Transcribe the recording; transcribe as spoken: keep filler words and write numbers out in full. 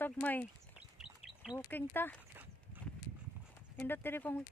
Tagmay. Walking ta. Nindot diri pang.